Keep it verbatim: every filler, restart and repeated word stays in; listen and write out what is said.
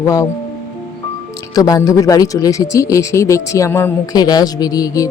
Wow. তো বান্ধবীর বাড়ি চলে এসেছি, এসেই দেখছি আমার মুখে র্যাশ বেরিয়ে গিয়ে।